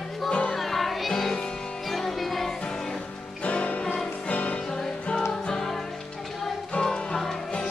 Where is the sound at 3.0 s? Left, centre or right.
Left.